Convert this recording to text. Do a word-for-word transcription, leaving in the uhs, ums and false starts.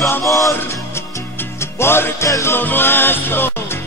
Amor, porque es lo nuestro.